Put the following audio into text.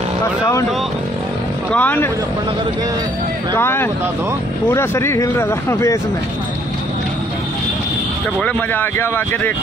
Sound कान मुजफ्फरनगर के कहाँ है? बता दो। पूरा शरीर हिल रहा था बेस में। तो बोले मजा आ गया। अब आगे।